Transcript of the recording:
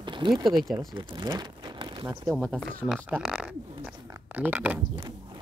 ウエットがいいっちゃろ、しげちゃんね。待って、お待たせしました。ウエットをあげよう。